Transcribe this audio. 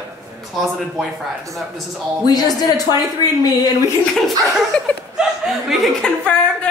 Closeted boyfriend. That this is all. We just did a 23andMe and we can confirm. We can confirm.